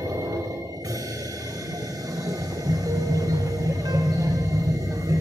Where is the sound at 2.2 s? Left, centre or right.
Right.